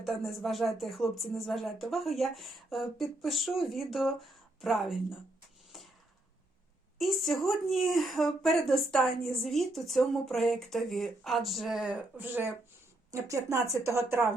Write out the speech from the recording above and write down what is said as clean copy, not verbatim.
Та не зважайте, хлопці, не зважайте увагу, я підпишу відео правильно. І сьогодні передостанній звіт у цьому проєктові, адже вже 15 травня.